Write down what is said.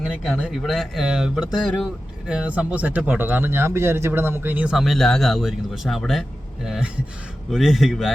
അങ്ങനെയൊക്കെയാണ് ഇവിടെ ഇവിടുത്തെ ഒരു സംഭവം സെറ്റപ്പ് ആട്ടോ. കാരണം ഞാൻ വിചാരിച്ചു ഇവിടെ നമുക്ക് ഇനിയും സമയം ലാഗ് ആകുമായിരിക്കും. പക്ഷെ അവിടെ ഒരു